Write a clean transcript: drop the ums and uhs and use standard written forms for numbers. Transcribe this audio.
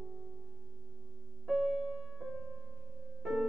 (no speech)